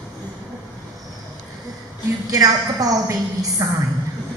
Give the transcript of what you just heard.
You get out the ball baby sign.